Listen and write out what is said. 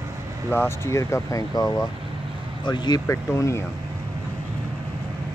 Last year का फेंका हुआ। और ये पेटोनिया।